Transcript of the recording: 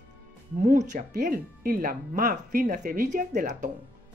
Mucha piel y la más fina hebilla de latón.